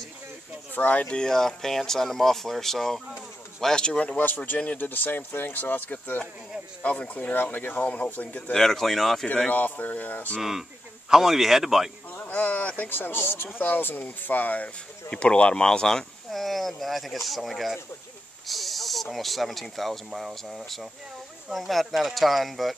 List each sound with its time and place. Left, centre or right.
0.7 s speech: left
1.2 s speech: centre
3.6 s speech: centre
4.7 s speech: left
8.5 s speech: centre
9.5 s speech: left
11.1 s speech: centre
12.3 s speech: left
12.9 s speech: left
15.0 s speech: left; by 22.8 s centre